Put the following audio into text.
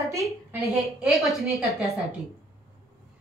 आणि हे एकवचनी कर्त्यासाठी.